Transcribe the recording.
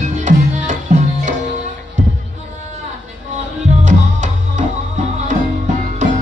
(no speech)